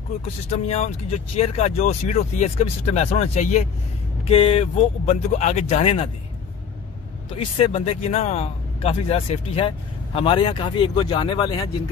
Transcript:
कुछ सिस्टम या उनकी जो चेयर का जो सीट होती है, इसका भी सिस्टम ऐसा होना चाहिए कि वो बंदे को आगे जाने ना दे। तो इससे बंदे की ना काफ़ी ज़्यादा सेफ्टी है। हमारे यहाँ काफ़ी एक दो जाने वाले हैं जिनके।